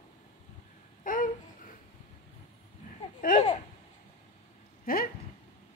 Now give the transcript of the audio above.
হ্যাঁ।